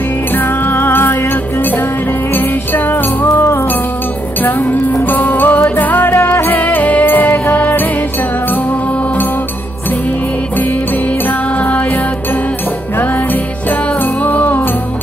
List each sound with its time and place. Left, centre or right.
0.3 s music: left
4.4 s music: left
11.5 s music: left
13.0 s music: left